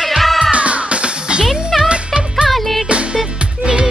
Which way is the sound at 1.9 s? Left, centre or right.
Right.